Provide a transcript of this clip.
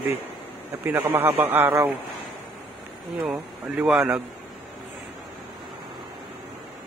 Na pinakamahabang araw. Ayun, ang liwanag.